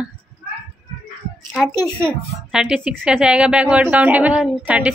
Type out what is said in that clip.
36। 36 कैसे आएगा backward counting में? 30।